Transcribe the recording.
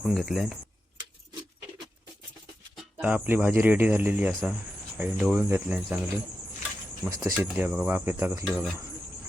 घेतल्यान. आता आपली भाजी रेडी झालेली असा आणि ढवळून घेतल्यान चांगली मस्त शिजली आहे बघा, वाफ येता कसली बघा.